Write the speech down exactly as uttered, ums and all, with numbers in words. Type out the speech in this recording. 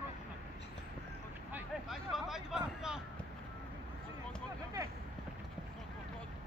사이드 봐, 사이드 봐.